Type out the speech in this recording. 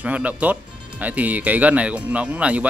Máy hoạt động tốt. Đấy, thì cái gân này nó cũng là như vậy.